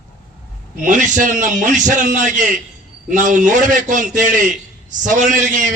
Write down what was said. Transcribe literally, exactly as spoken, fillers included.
ಮನುಷ್ಯರನ್ನ ಮನುಷ್ಯರನ್ನಾಗಿ ನಾವು ನೋಡಬೇಕು ಅಂತೇಳಿ ಸವರ್ಣರಿಗೆ.